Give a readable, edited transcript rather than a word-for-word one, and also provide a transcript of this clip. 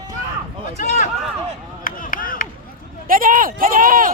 때려! 때려!